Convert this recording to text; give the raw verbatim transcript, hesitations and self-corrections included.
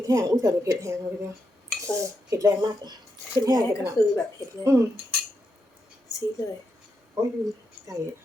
แห้งอุ้ยแต่เผ็ดแห้งเลยเนี่ย เออ เผ็ดแรงมากเผ็ดแห้งเลย ก็คือแบบเผ็ดเลย อืม ซีดเลย โอ้ยลืมไก่